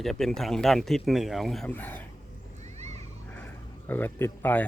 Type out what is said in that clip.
จะเป็นทางด้านทิศเหนือครับ ก็ติดป้าย